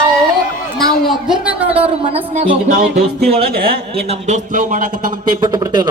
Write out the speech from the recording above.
ನಾವು ಒಬ್ಬರನ್ನ ನೋಡೋರು ಮನಸ್ನಾಗ. ಈಗ ನಾವು ದೋಸ್ತಿ ಒಳಗ ಈ ನಮ್ ದೋಸ್ತ್ ಲವ್ ಮಾಡಾಕತ್ತಾನಂತ ಬಿಟ್ಟು ಬಿಡ್ತೇವೆ.